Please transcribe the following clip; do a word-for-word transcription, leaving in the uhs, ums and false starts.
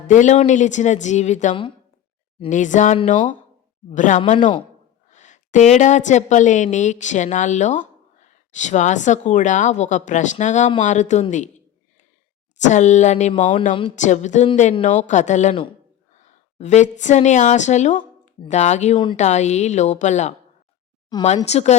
మధ్యలో నిలిచిన జీవితం నిజాన్నో భ్రమనో తేడా చెప్పలేని క్షణాల్లో శ్వాస కూడా ఒక ప్రశ్నగా మారుతుంది. చల్లని మౌనం చెబుతుందెన్నో కథలను, వెచ్చని ఆశలు దాగి ఉంటాయి లోపల. మంచు.